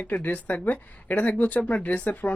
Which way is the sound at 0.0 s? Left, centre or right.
Left.